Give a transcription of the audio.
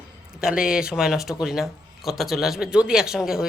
তাহলে সময় নষ্ট করি না, কর্তা চলে আসবে। যদি একসঙ্গে হয়ে।